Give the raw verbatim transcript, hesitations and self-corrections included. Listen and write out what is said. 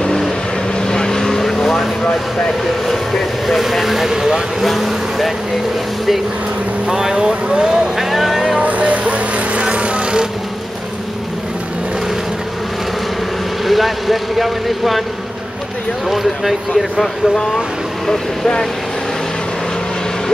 The lonely race back there in fifth. Beck Hammond having a lonely run back there in sixth. Ty Orton, oh, hang on there. Two laps left to go in this one. Saunders needs to get across the line, across the track.